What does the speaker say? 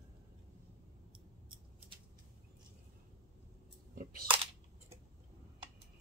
Oops.